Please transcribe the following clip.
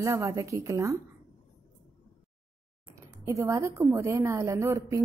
நல்லா வதக்கிக்கலாம். இது வதக்கும் போதே நான் அதில் வந்து ஒரு